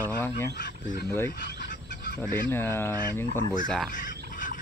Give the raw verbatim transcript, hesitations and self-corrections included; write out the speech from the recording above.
Các bác nhé, từ lưới cho đến uh, những con mồi giả.